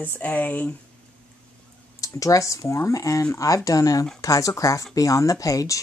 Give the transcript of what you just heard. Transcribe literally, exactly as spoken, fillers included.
Is a dress form, and I've done a Kaisercraft Beyond the Page.